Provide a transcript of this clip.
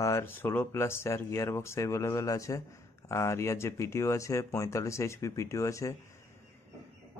আর 16+4 gear box available আছে। আর ইয়ার যে পিটিও আছে 45 HP PTO আছে।